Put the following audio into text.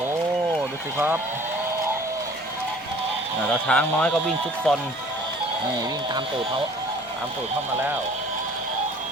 ดูสิครับ เราช้างน้อยก็วิ่งซุกซน นี่วิ่งตามตูดเขาตามตูดเข้ามาแล้ว